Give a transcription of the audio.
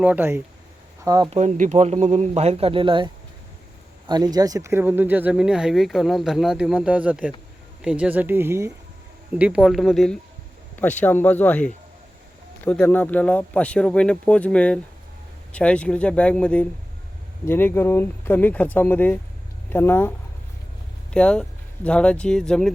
Plot आहे हा आपण डिफॉल्टमधून बाहेर काढलेला आहे आणि ज्या शेतकरी बंधूंच्या जमिनी हायवे, कॅनॉल, धरणात, विमानतळात जातात त्यांच्यासाठी ही डिफॉल्टमधील 500 आंबा जो आहे तो त्यांना आपल्याला 500 रुपयाने पोच मिळेल 40 किलोच्या बॅगमधील, जेणेकरून कमी खर्चामध्ये त्यांना त्या झाडाची जमिनीत.